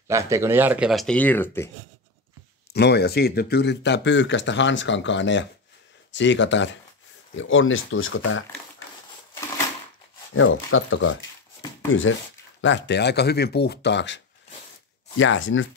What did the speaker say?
Lähteekö ne järkevästi irti? No ja siitä nyt yritetään pyyhkästä hanskankaan ja tsiikataan, että onnistuisiko tää. Joo, kattokaa. Kyllä se lähtee aika hyvin puhtaaksi. Jää sinne nyt.